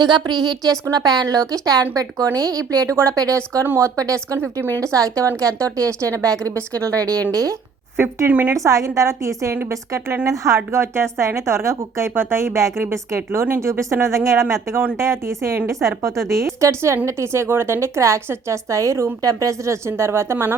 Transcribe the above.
ముందుగా pre heat చేసుకున్న ప్యాన్లోకి stand పెట్టుకొని ఈ ప్లేట్ కూడా పెట్టేసుకొని మూత పెట్టేసుకొని 15 మినిట్స్ ఆగితే మనకి ఎంతో టేస్ట్ అయిన బేకరీ బిస్కెట్లు రెడీ అండి. 15 మినిట్స్ ఆగిన తర్వాత తీసేయండి. బిస్కెట్లు అనేది హార్డ్గా వచ్చేస్తాయండి, త్వరగా కుక్ అయిపోతాయి ఈ బేకరీ బిస్కెట్లు. నేను చూపిస్తున్న విధంగా ఇలా మెత్తగా ఉంటే తీసేయండి, సరిపోతుంది. బిస్కెట్స్ వెంటనే తీసేయకూడదండి, క్రాక్స్ వచ్చేస్తాయి. రూమ్ టెంపరేచర్ వచ్చిన తర్వాత మనం